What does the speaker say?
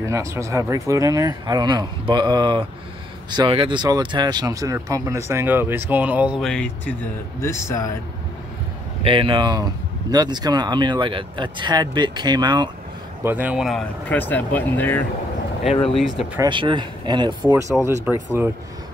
You're not supposed to have brake fluid in there. I don't know. But so I got this all attached and I'm sitting there pumping this thing up. It's going all the way to this side, and nothing's coming out. I mean, like a tad bit came out, but then when I pressed that button there, it released the pressure and it forced all this brake fluid.